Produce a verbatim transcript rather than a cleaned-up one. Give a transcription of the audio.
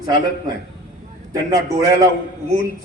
चालत नाही. त्यांना डोळ्याला ऊन.